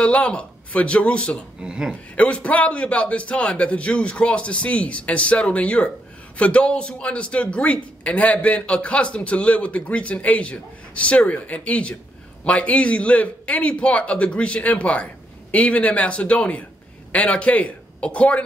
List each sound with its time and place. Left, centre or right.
0.0 s speech: left
1.6 s speech: centre
2.1 s a man's voice: left